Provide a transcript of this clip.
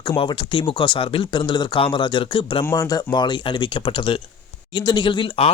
மாவட்ட திமுக சார்பில் பெருந்தலைவர் காமராஜருக்கு பிரம்மாண்ட மாலை அணிவிக்கப்பட்டது. இந்த நிகழ்வில்.